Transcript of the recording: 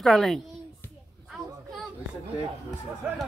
Carlinhos.